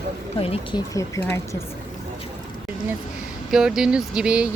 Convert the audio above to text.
Böyle keyif yapıyor herkes. Gördüğünüz gibi.